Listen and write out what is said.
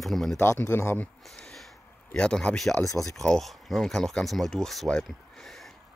Einfach nur meine Daten drin haben. Ja, dann habe ich hier alles, was ich brauche, ne, und kann auch ganz normal durchswipen.